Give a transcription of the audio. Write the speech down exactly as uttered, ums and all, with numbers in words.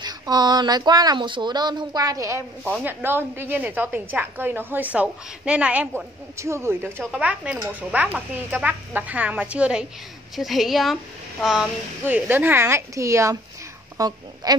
Ờ, nói qua là một số đơn hôm qua thì em cũng có nhận đơn, tuy nhiên thì do tình trạng cây nó hơi xấu nên là em cũng chưa gửi được cho các bác, nên là một số bác mà khi các bác đặt hàng mà chưa thấy chưa thấy uh, uh, gửi đơn hàng ấy thì uh, uh, em.